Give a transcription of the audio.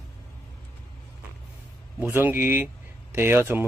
무전기 대여 전문.